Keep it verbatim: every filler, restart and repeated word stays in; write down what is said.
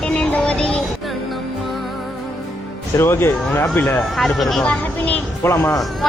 இந்த உதவி. சரி, ஓகே, உங்களுக்கு ஹாப்பி இல்லை ரெண்டு பேருக்கும்? ஹாப்பினே. போலாமா?